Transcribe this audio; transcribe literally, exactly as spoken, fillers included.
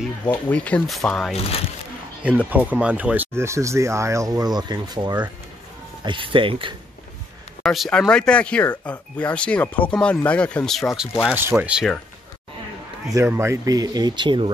What we can find in the Pokemon toys. This is the aisle we're looking for, I think. I'm right back here. Uh, we are seeing a Pokemon Mega Construx Blastoise here. There might be eighteen.